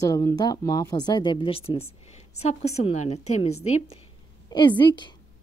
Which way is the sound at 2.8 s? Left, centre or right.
Left.